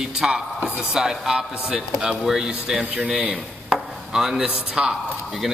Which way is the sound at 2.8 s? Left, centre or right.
Right.